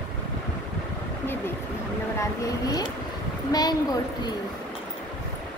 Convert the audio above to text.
ये देखिए हमने बना दिया ये मैंगो ट्री।